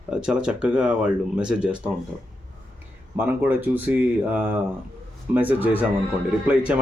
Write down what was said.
చాలా చక్కగా వాళ్ళు మెసేజ్ చేస్తూ ఉంటారు. మనం కూడా చూసి మెసేజ్ చేసామనుకోండి, రిప్లై ఇచ్చామంటే.